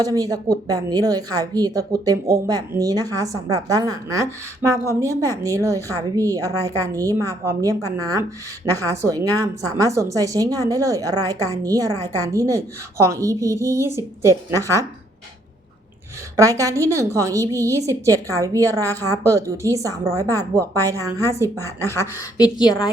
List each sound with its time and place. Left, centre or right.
0.0 s a woman's voice: centre
16.4 s a woman's voice: centre
21.8 s a woman's voice: centre